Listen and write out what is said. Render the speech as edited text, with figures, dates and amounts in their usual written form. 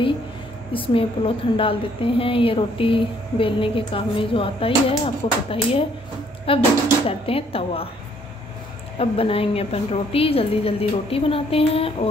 इसमें पलोथन डाल देते हैं। ये रोटी बेलने के काम में जो आता ही है, आपको पता ही है। अब करते हैं तवा। अब बनाएंगे अपन रोटी, जल्दी जल्दी रोटी बनाते हैं।